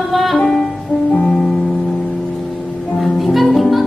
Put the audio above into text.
Pak? Nanti kan kita